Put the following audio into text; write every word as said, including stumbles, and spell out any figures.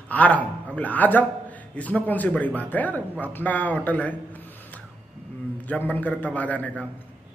आ रहा हूँ। मैं बोला आ जाओ, इसमें कौन सी बड़ी बात है यार, अपना होटल है, जब मन करे तब आ जाने का।